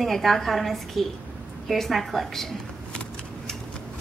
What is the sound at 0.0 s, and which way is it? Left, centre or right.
A woman's voice, centre.